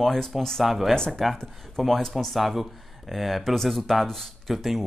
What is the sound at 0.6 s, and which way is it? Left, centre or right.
Speech, centre.